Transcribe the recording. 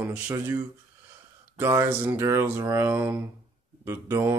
I'm gonna show you guys and girls around the dorm.